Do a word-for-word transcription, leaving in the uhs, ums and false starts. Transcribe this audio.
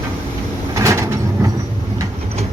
(no speech)